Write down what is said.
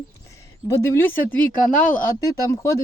Бо дивлюся твій канал, а ти там ходиш.